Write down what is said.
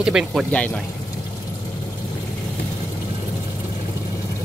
จะเป็นขวดใหญ่หน่อย